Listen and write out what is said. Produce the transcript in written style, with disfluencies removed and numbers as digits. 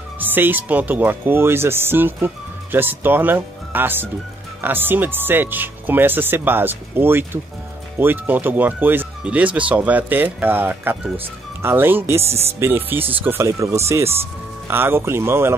6 ponto alguma coisa, 5 já se torna ácido. Acima de 7 começa a ser básico. 8, 8 ponto alguma coisa. Beleza, pessoal? Vai até a 14. Além desses benefícios que eu falei para vocês, a água com limão ela